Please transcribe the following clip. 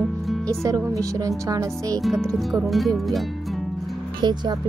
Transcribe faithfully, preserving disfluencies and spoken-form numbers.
हे सर्व मिश्रण छान असे एकत्रित करून घेऊया. हे जे आपले.